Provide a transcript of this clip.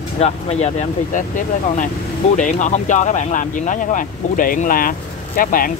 Rồi bây giờ thì anh Phi test tiếp với con này. Bưu điện họ không cho các bạn làm chuyện đó nha các bạn. Bưu điện là các bạn.